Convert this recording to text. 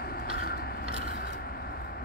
(no speech)